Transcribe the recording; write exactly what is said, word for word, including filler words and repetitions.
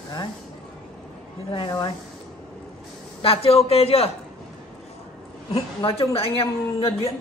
Đấy, như thế này rồi. Đạt chưa, ok chưa? Nói chung là anh em nhuần nhuyễn.